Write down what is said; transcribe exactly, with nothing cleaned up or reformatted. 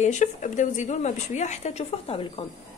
ينشف، بداو تزيدوا الماء بشوية حتى تشوفوه طاب لكم.